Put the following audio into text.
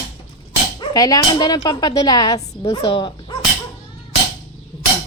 Kailangan daw ng pampadulas, bunso.